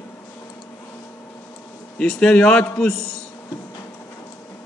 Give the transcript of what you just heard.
Estereótipos.